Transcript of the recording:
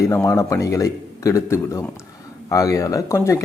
கடினமான பணிகளை கெடுத்துவிடும். ஆகையால் கொஞ்சம்.